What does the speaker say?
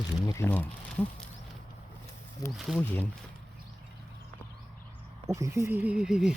เห็นไหมพี่น้อง โอ้ คือบ่เห็น โอ้ พี่ พี่ พี่